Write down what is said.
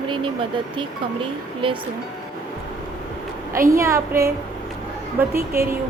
ખમણીની મદદથી ખમણી લેશું. અહીંયા આપણે બધી કેરીઓ.